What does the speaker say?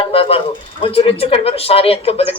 ಬರಬಾರ್ದು. ಒಂಚೂರು ಹೆಚ್ಚು ಕಡಿಮೆ ಸಾರಿ ಅಂತ ಬದುಕು.